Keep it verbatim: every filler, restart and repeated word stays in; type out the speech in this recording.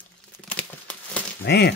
Man.